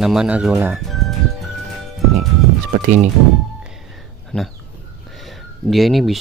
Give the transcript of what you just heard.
Tanaman azolla nih, seperti ini. Nah, dia ini